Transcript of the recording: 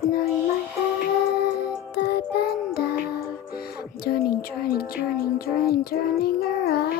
Now in my head, up and down. I'm turning, turning, turning, turning, turning around.